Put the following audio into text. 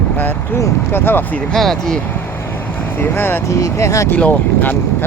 8ครึ่งก็เท่ากับ 45 นาที 45 นาทีแค่ 5 กิโลทัน